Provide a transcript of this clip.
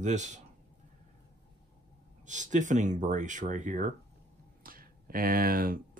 This stiffening brace right here, and